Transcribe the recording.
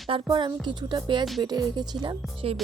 তারপর আমি কিছুটা পেঁয়াজ বেটে রেখেছিলাম, সেই।